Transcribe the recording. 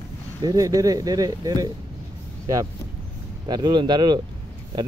Derek, derek, derek, derek. Siap. Ntar dulu, ntar dulu.